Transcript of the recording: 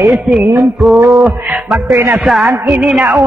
Isin ku, magtuy na san ini na.